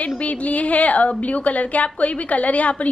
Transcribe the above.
बीड लिए है blue colour के, आप कोई भी कलर यहाँ पर।